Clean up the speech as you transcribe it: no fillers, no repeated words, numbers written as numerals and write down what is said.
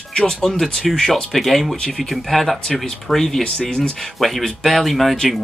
Just under 2 shots per game, which if you compare that to his previous seasons where he was barely managing